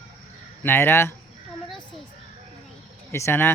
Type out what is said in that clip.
Naira, Isana.